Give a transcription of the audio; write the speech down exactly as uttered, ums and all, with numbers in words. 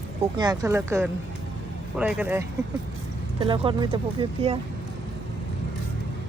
ปลุกยากซะเหลือเกิน ผู้ใดก็ได้ แต่ละคนมีแต่ผู้เพลียๆ